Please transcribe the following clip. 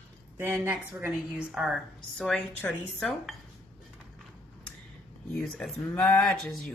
Then next we're gonna use our soy chorizo. Use as much as you